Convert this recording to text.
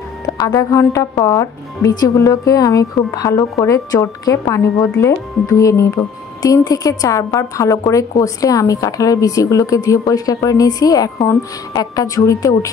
তো আধা ঘন্টা পর বিচিগুলোকে আমি খুব ভালো করে চটকে পানি বদলে ধুয়ে নিব। 3 থেকে 4 বার ভালো করে কষলে আমি কাঁঠালের বিচিগুলোকে ধুয়ে পরিষ্কার করে নিয়েছি। এখন একটা ঝুড়িতে উঠিয়ে।